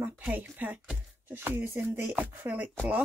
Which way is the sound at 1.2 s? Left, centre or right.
Right.